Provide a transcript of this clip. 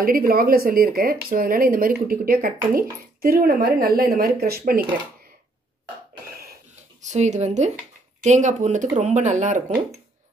Already வ்ளாகில் சொல்லியிருக்கேன். So அதனால் இந்த மாதிரி குட்டி குட்டியாக கட் பண்ணி திருவண மாதிரி நல்லா இந்த மாதிரி க்ரஷ் பண்ணிக்கிறேன். ஸோ இது வந்து தேங்காய் பூர்ணத்துக்கு ரொம்ப நல்லாயிருக்கும்.